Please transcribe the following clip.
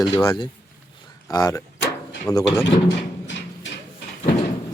তেল দেওয়া আছে। আর বন্ধ করে দাও।